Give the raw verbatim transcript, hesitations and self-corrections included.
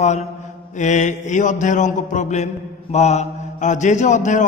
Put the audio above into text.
এই অধ্যায়ের অঙ্ক প্রবলেম বা যে যে অধ্যায়ের।